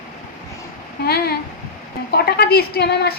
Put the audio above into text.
হ্যাঁ, ক টাকা দিস তুই আমার মাসে?